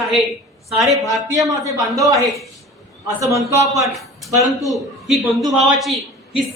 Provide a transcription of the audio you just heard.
आहे, सारे भारतीय माझे बांधव आहेत असं म्हणतो आपण, परंतु ही बंधुभावाची ही.